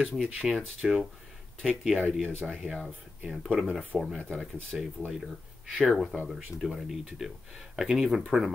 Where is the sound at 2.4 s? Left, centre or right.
Centre.